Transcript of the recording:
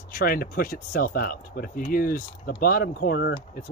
trying to push itself out. But if you use the bottom corner, it's